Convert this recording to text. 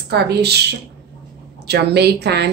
Escovitch Jamaican